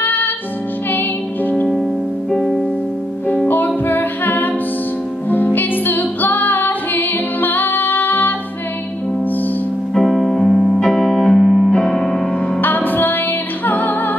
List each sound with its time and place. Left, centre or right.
0.0 s music: left
2.3 s music: centre
3.4 s music: left
9.9 s music: centre
12.5 s music: left